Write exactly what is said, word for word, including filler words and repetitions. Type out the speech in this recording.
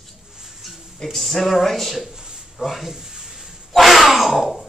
Exhilaration, right? Wow!